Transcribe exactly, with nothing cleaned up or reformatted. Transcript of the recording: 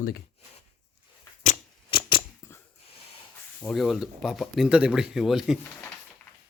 ಮುಂದಕ್ಕೆ ಹೋಗೇ ಹೊಲ್ದು ಪಾಪ ನಿಂತದೆ ಬಿಡಿ ಓಲಿ.